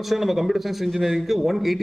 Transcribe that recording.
வருஷம் நம்ம computer science இன்ஜினியரிங்க்கு 180.